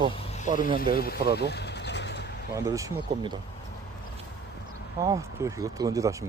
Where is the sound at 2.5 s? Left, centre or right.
Centre.